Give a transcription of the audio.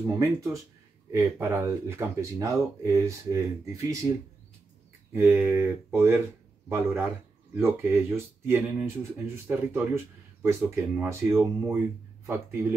Momentos para el campesinado es difícil poder valorar lo que ellos tienen en sus territorios, puesto que no ha sido muy factible.